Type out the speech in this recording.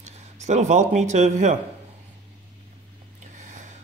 This little voltmeter over here.